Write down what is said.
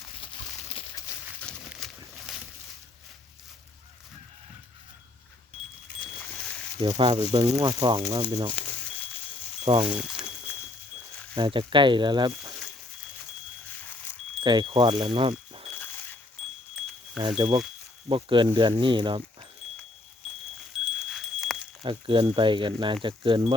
เดี๋ยวพาไปเบิ่งงัวท้องเนาะพี่น้อง ท้องน่าจะใกล้แล้วครับ ใกล้คลอดแล้วเนาะ น่าจะบ่เกินเดือนนี้เนาะ ถ้าเกินไปก็น่าจะเกินบ่